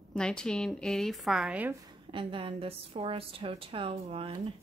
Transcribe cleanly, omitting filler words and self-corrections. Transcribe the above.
1985. And then this Forest Hotel one.